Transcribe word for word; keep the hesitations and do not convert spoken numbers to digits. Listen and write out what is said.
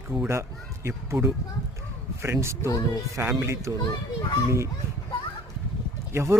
కూడా ఎప్పుడు ఫ్రెండ్స్తోనూ ఫ్యామిలీతోనూ మీ ఎవరు.